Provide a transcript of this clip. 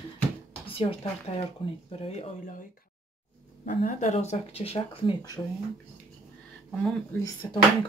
Бисёртар тайёр кунед барои оилаҳои. Мана дарозакча шакл мекушоем. Ҳамон листатонро.